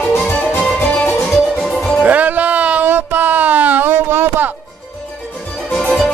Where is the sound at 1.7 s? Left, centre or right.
Centre.